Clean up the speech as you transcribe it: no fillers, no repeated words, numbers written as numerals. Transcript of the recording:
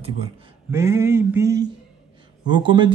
Maybe. Maybe. Comedy.